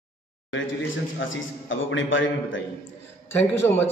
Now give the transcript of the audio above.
Congratulations आशीष, अब अपने बारे में बताइए। Thank you so much.